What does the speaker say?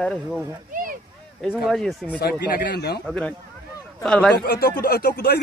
Era jogo, né? Eles não gostam de assim muito Só empina grandão. É grande. Fala, vai. Eu tô com dois.